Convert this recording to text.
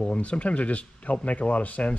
And sometimes they just help make a lot of sense.